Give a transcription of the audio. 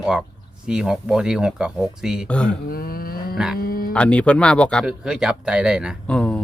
ออก46บ่46กับ64 เออ นะ อันนี้เพิ่นมาบ่กลับ คือจับใจได้นะ เออ